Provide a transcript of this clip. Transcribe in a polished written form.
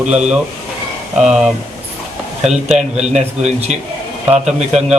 ఊర్లలో health and wellness గురించి ప్రాథమికంగా.